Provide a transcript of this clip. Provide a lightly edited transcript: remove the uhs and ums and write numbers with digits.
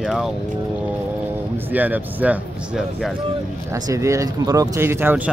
ومزيانه بزاف بزاف كاع، الحمد لله. اسيدي عيدك مبروك، تعيد وتعاود.